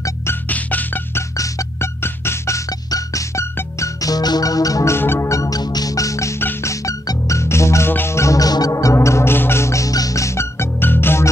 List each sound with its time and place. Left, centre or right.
0.0 s music: left
0.5 s music: left
1.3 s music: left
2.0 s music: left
2.9 s music: left
4.9 s music: left
5.3 s music: left
5.6 s music: left
7.9 s music: left
8.2 s music: left